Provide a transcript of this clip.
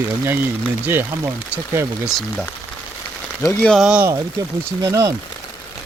영향이 있는지 한번 체크해 보겠습니다. 여기가 이렇게 보시면은.